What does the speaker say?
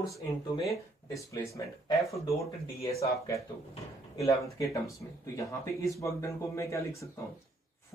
Force into में displacement, F dot ds आप कहते हो 11th के टर्म्स में। तो यहां पे इस वर्क डन को मैं क्या लिख सकता हूं?